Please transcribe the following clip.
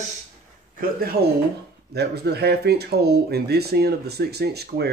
Cut the hole. That was the 1/2 inch hole in this end of the 6-inch square.